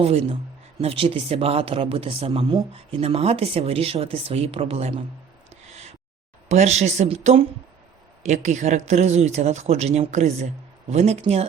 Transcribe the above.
Провину, навчитися багато робити самому і намагатися вирішувати свої проблеми. Перший симптом, який характеризується надходженням кризи – виникнення.